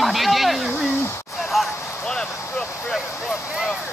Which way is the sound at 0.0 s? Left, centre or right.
Centre.